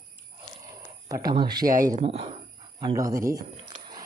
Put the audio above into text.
പട്ടമഹിഷിയായിരുന്നു Mandodari.